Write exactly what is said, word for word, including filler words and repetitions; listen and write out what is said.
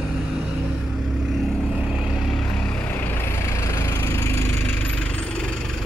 (no speech)